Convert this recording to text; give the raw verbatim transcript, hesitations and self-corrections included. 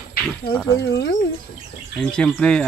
And siyempre,